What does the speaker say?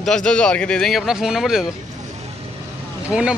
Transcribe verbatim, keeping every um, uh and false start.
दस दस हज़ार के दे देंगे। अपना फ़ोन नंबर दे दो, फ़ोन नंबर।